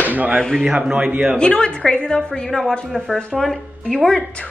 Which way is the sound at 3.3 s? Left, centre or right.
Centre.